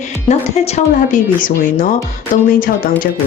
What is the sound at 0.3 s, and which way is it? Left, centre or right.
Speech, left.